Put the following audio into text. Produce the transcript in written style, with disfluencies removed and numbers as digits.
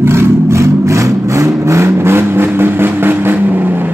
(no speech)